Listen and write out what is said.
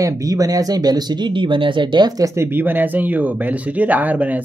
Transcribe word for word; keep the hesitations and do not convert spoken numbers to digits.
भी भने चाहिँ भेलोसिटी, डी भने चाहिँ डेप्थ, त्यस्तै भी भने चाहिँ यो भेलोसिटी र आर भने।